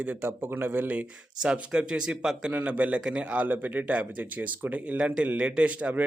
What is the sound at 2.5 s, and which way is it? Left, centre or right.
A man's voice, right.